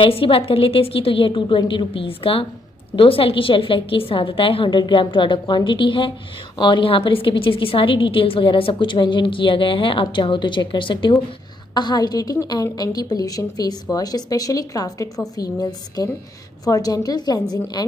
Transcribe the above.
Price की बात कर लेते हैं इसकी, तो यह 220 रुपीज़ का 2 साल की शेल्फ लाइफ के साथ आता है। 100 ग्राम प्रोडक्ट क्वांटिटी है और यहाँ पर इसके पीछे इसकी सारी डिटेल्स वगैरह सब कुछ मेंशन किया गया है, आप चाहो तो चेक कर सकते हो। A hydrating and anti-pollution face wash specially crafted for female skin for gentle cleansing and